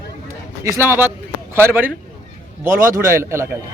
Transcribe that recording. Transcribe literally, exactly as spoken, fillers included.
ইসলামাবাদ খয়েরবাড়ির বলুয়াধুড়া এলাকায়।